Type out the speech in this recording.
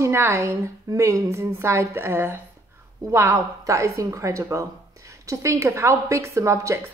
49 moons inside the Earth. Wow, that is incredible. To think of how big some objects